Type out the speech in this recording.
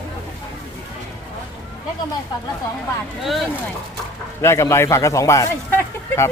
ได้กำไรฝักละ2 บาทไม่เหนื่อย ได้กำไรฝักละ2 บาท ครับ